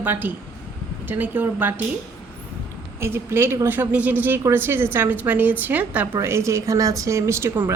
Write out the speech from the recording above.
বাটি, এটা নাকি ওর বাটি। এই যে প্লেট, এগুলো সব নিজে নিজেই করেছে। যে চামচ বানিয়েছে। তারপর এই যে এখানে আছে মিষ্টি কুমড়া।